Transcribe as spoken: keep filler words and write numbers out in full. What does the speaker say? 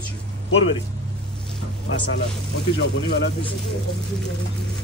برو بریم. مثلا ما که ژاپنی بلد نیستیم.